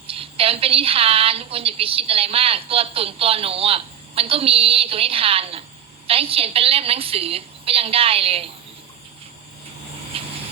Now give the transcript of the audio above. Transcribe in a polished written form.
แต่มันเป็นนิทานทุกคนอย่าไปคิดอะไรมาก ตัวตุ่นตัวหนูอ่ะมันก็มีตัวนิทานอ่ะแต่ให้เขียนเป็นเล่มหนังสือก็ยังได้เลย